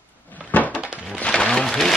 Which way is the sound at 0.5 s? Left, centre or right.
Left.